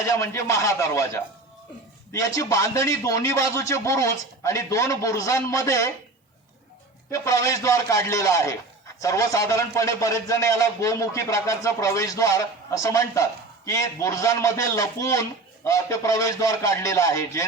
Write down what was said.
म्हणजे महादरवाजा. याची बांधणी दोन्ही बाजूचे बुरुज आणि दोन बुरुजांमध्ये ते प्रवेशद्वार काढलेलं आहे. सर्वसाधारणपणे बरेच जण याला गोमुखी प्रकारचं प्रवेशद्वार असं म्हणतात की बुरुजांमध्ये लपवून ते प्रवेशद्वार काढलेलं आहे.